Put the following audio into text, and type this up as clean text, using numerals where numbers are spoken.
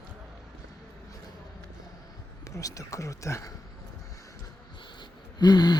Просто круто.